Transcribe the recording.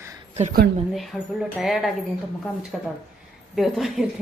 ಕರ್ಕೊಂಡು ಬಂದೆ. ಅವಳು ಫುಲ್ಲು ಟಯರ್ಡ್ ಆಗಿದೆ ಅಂತ ಮುಖ ಮುಚ್ಕೋತಾಳೆ, ಬೇವ್ತಾ ಇರ್ತೀನಿ.